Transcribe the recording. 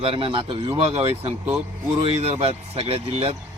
दरम्यान आता विभागावाईज सांगतो, पूर्व विदर्भात सगळ्या जिल्ह्यात.